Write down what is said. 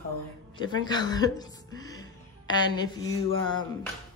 Different colors. And if you